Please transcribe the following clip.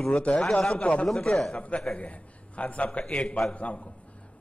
जरूरत है कि आखिर प्रॉब्लम क्या है? सबसे का है खान साहब का एक बात बताऊं को।